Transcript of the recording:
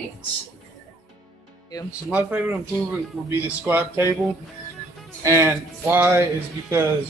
So my favorite improvement would be the Squab table, and why is because